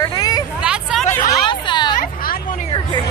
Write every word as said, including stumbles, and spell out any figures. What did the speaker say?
That sounded awesome. I've had one of your cookies.